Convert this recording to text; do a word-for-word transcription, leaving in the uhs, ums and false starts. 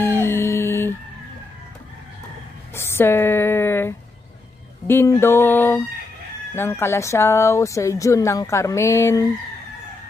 Sir Dindo ng Calasiao, Sir Jun ng Carmen.